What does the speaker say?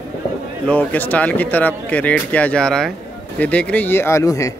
लोगों के स्टॉल की तरफ के रेट क्या जा रहा है। ये देख रहे हैं, ये आलू हैं।